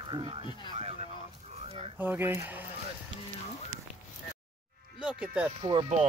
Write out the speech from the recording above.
Okay. Look at that poor boy.